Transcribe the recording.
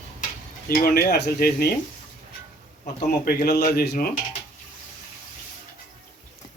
ఇదిగోండి అరిసెలు చేసినాయి. మొత్తం 30 కిలోల్లో చేసినాం.